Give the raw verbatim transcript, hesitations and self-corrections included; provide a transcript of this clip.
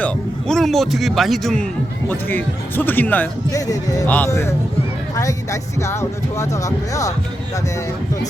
오늘 뭐 어떻게 많이 좀 어떻게 소득 있나요? 네네네. 오늘 아, 그래요? 다행히 날씨가 오늘 좋아져 갖고요. 그다음에 또.